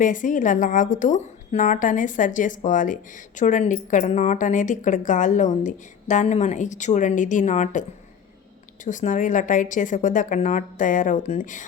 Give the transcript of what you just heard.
వేసి ఇలా లాగుతూ నాట్ అనేది సరి చేసుకోవాలి. చూడండి, ఇక్కడ నాట్ అనేది ఇక్కడ గాల్లో ఉంది. దాన్ని మనం చూడండి, ఇది నాట్ చూస్తున్నారు. ఇలా టైట్ చేసే కొద్దీ అక్కడ నాట్ తయారవుతుంది.